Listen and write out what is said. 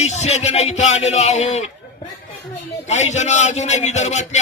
200 जण इथं आलेलो आहोत. काही जण अजूनही विदर्भातले.